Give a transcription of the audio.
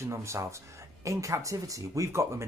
Themselves in captivity. We've got them in.